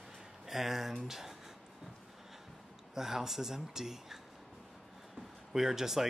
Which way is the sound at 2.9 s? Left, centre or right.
Centre.